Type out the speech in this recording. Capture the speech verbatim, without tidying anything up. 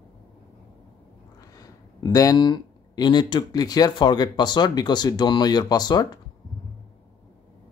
Then you need to click here forget password because you don't know your password.